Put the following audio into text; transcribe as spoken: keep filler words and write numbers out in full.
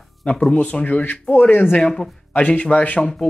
Na promoção de hoje, por exemplo, a gente vai achar um pouco